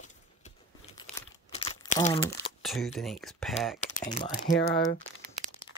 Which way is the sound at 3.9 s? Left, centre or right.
Centre.